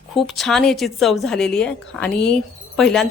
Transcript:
खूप छान याची चव झालेली आहे आणि पहिल्यांदा.